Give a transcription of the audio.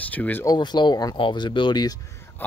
To his overflow on all of his abilities.